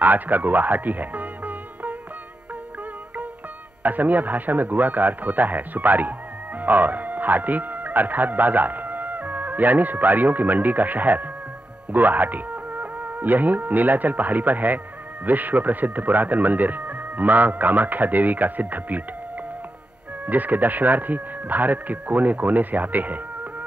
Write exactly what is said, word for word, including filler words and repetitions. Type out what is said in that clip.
आज का गुवाहाटी है। असमिया भाषा में गुआ का अर्थ होता है सुपारी और हाटी अर्थात बाजार, यानी सुपारियों की मंडी का शहर गुवाहाटी। यहीं नीलाचल पहाड़ी पर है विश्व प्रसिद्ध पुरातन मंदिर मां कामाख्या देवी का सिद्धपीठ, जिसके दर्शनार्थी भारत के कोने कोने से आते हैं।